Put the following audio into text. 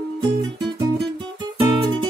(no speech)